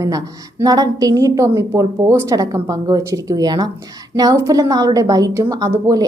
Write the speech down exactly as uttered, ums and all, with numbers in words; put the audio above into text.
എന്ന് നടൻ ടിനി ടോം ഇപ്പോൾ പോസ്റ്റ് അടക്കം പങ്കുവച്ചിരിക്കുകയാണ്. നൗഫൽ എന്ന ആളുടെ ബൈറ്റും അതുപോലെ.